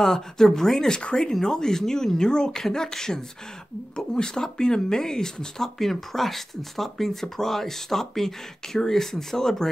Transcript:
Their brain is creating all these new neural connections. But when we stop being amazed and stop being impressed and stop being surprised, stop being curious and celebrating,